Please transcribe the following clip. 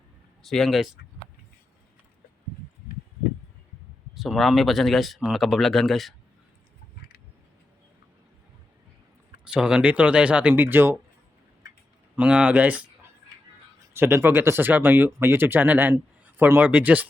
So yan guys. So marami pa dyan guys, mga kabablaghan guys. So hanggang dito lang tayo sa ating video mga guys. So don't forget to subscribe my YouTube channel and for more videos.